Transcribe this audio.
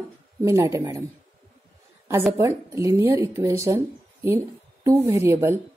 मी नाटे मॅडम. आज आपण linear equation in two variable.